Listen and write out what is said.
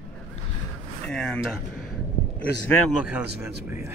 And this vent, look how this vent's made.